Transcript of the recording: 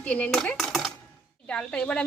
টেনে নেবে ডালটা। এবার আমি